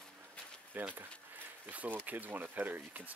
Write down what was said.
Danica, if little kids want to pet her, you can.